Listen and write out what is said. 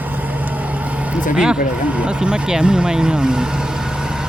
มันจะวิ่งไปเลยทั้งเดียว เราสิมาแก้มือใหม่พี่น้องนี่